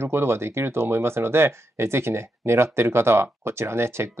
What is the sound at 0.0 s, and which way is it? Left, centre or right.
Speech, right.